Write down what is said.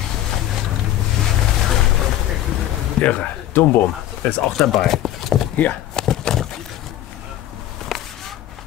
Irre. Dumbum ist auch dabei. Hier.